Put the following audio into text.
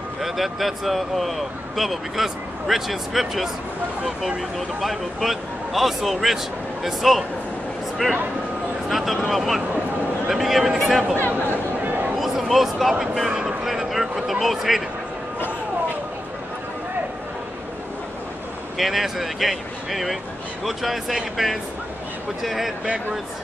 That's a double, because rich in scriptures, for we know the Bible, but also rich in soul, spirit. It's not talking about money. Let me give you an example. Who's the most copied man on the planet Earth but the most hated? Can't answer that, can you? Anyway, go try and sag your pants, put your head backwards.